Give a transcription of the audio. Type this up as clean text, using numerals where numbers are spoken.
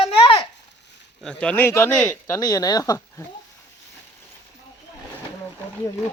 จอนนี่ จอนนี่ จอนนี่อยู่ไหนเนาะ กำลังกดเรียกอยู่